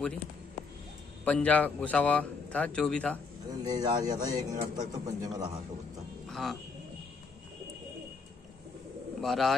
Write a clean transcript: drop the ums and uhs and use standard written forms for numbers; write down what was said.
पूरी पंजा घुसा हुआ था जो भी था। अरे ले जा रहा था, 1 मिनट तक तो पंजे में रहा कबूतर। हाँ। बहरहाल।